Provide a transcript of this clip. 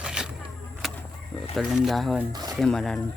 Putol ng dahon. Kasi malalim.